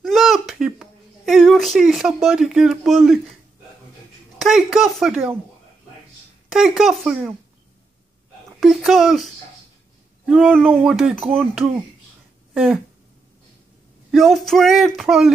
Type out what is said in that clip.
Love people. If you see somebody get bullied, take up for them. Take up for them. Because you don't know what they're going through. And your friend probably